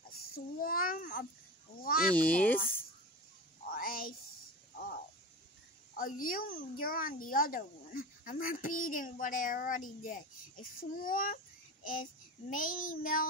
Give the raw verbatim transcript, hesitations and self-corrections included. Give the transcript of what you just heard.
A swarm of is a, oh, oh, you, you're on the other one. I'm repeating what I already did. A swarm is many millions.